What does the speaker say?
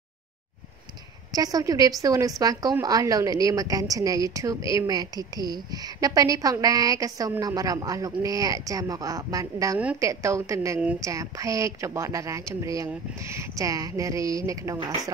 ចាសសូមជម្រាបសួរនិងស្វាគមន៍អស់លោកអ្នកនាងមកកាន់ Channel YouTube Email TT។ នៅពេលនេះផងដែរក៏សូមនាំអារម្មណ៍អស់លោកអ្នកចាមកបានដឹងទាក់ទងទៅនឹងចា page របស់តារាចម្រៀងចានារីនៅក្នុងស្រុក។